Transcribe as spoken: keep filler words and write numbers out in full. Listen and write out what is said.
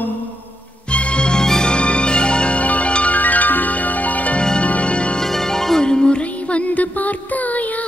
ஒரு முறை வந்து பார்த்தாயா?